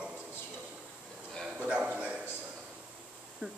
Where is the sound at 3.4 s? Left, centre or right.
Centre.